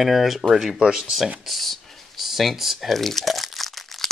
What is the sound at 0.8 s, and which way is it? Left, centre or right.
Speech, centre.